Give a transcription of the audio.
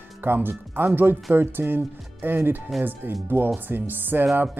Comes with Android 13 and it has a dual SIM setup.